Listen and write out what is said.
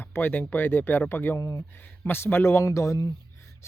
Pwedeng pwede. Pero pag yung mas maluwang doon,